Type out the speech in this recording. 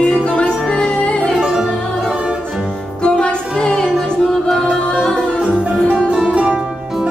Com mais penas me levanto.